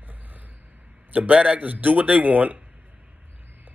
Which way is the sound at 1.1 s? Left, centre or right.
Right.